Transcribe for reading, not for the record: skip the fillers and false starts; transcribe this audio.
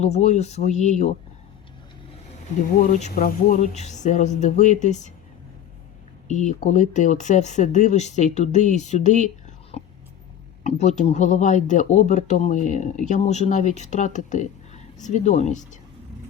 Головою своєю, ліворуч, праворуч, все роздивитись. І коли ти оце все дивишся і туди, і сюди, потім голова йде обертом, і я можу навіть втратити свідомість.